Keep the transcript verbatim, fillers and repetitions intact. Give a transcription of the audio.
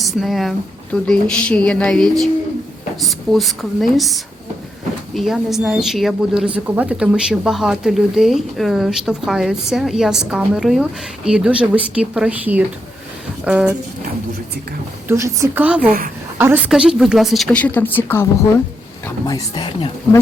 Власне, туди ще є навіть спуск вниз. І я не знаю, чи я буду ризикувати, тому що багато людей е, штовхаються. Я з камерою і дуже вузький прохід. Е, Там дуже цікаво. Дуже цікаво. А розкажіть, будь ласка, що там цікавого? Там майстерня.